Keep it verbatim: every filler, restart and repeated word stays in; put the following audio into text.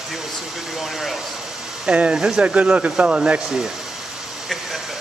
Deal was too good to go anywhere else. And who's that good-looking fellow next to you?